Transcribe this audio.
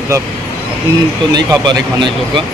मतलब अपन तो नहीं खा पा रहे खाना इन लोग का।